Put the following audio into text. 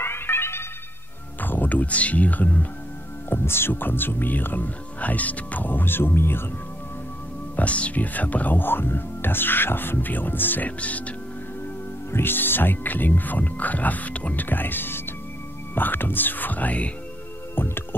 Produzieren, um zu konsumieren, heißt prosumieren. Was wir verbrauchen, das schaffen wir uns selbst. Recycling von Kraft und Geist macht uns frei und